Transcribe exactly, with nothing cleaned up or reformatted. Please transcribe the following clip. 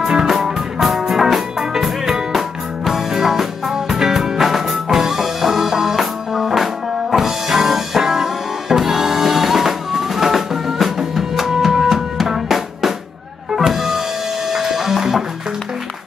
(no speech)